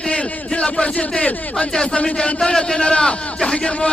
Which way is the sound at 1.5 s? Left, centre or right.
Centre.